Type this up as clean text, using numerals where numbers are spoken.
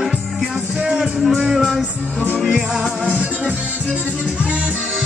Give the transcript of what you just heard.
Que hacer nueva historia.